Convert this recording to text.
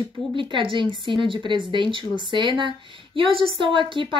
Pública de Ensino de Presidente Lucena e hoje estou aqui para